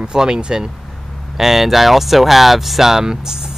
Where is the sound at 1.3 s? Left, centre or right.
Centre.